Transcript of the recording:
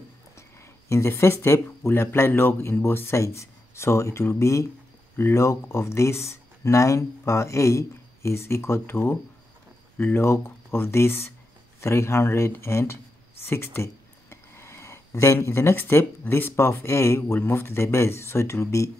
In the first step, we'll apply log in both sides. So it will be log of this 9 power a is equal to log of this 360. Then in the next step, this power of a will move to the base, so it will be